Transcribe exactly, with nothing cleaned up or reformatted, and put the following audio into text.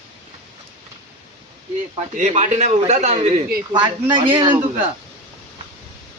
ए पाटी नाही बघू तांगडी. पाटणा घे ना तुका.